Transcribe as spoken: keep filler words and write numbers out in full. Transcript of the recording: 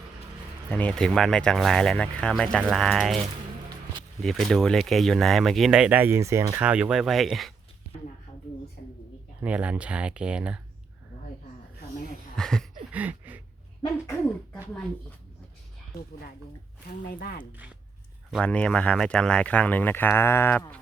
อันนี้ถึงบ้านแม่จังลายแล้วนะคะแม่จันลายเดี๋ยวไปดูเลยแกอยู่ไหนเมื่อกี้ได้ได้ยินเสียงข้าวอยู่ไว้ นะเขาดึงฉันหนีจ้ะ ๆเนี่ยหลานชายแกนะ เขาไม่ให้ถ่าย มันขึ้นกับมันอีกดูผู้ดาอยู่ทั้งในบ้าน วันนี้มาหาแม่จันลายครั้งหนึ่งนะครับ